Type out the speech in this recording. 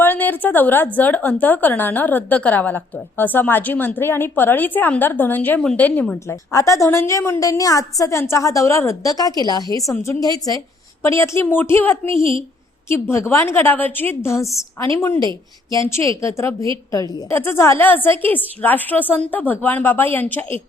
पिंपळनेरचा दौरा जड अंतःकरणानं रद्द करावा लागतोय, असं माजी मंत्री आणि परळीचे आमदार धनंजय मुंडेंनी म्हटलंय. आता धनंजय मुंडेंनी आजचा त्यांचा हा दौरा रद्द का केला हे समजून घ्यायचंय, पण यातली मोठी बातमी ही की भगवान गडावरची धस आणि मुंडे यांची एकत्र भेट टळली आहे. त्याचं झालं असं की राष्ट्रसंत भगवान बाबा यांच्या